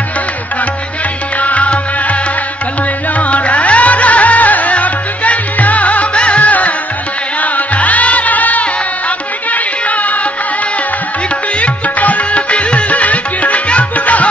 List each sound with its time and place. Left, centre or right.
1.4 s music: left
3.2 s music: left
11.6 s music: left